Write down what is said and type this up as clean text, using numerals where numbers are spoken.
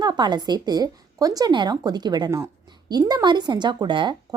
பாலை சேர்த்து கொஞ்ச நேரம் கொதிக்க விடணும். இந்த மாதிரி செஞ்சால் கூட.